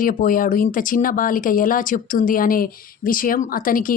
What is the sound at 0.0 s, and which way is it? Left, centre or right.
Speech, left.